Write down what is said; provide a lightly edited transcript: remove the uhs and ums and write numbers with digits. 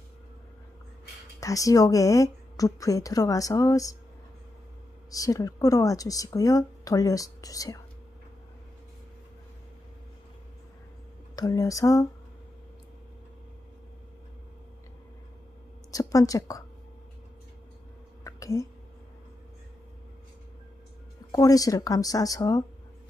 다시 여기에 루프에 들어가서 실을 끌어와 주시고요. 돌려주세요. 돌려서 첫 번째 코 이렇게 꼬리실을 감싸서.